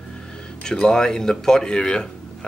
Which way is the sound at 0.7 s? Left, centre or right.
Centre.